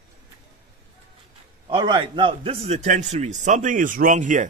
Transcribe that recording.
All right, now this is the 10 series. Something is wrong here.